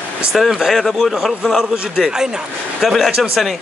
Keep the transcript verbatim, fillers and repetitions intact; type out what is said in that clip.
استلم في حياة أبوه انه حرثنا الأرض جدين. اي نعم. قبل كم سنة؟